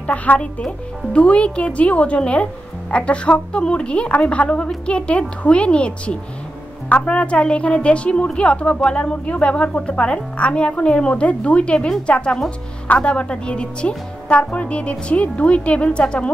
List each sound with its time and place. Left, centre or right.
0.0 s a woman's voice: left